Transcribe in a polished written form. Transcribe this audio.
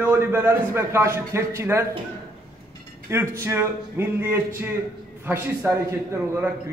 Neoliberalizme karşı tepkiler ırkçı, milliyetçi, faşist hareketler olarak.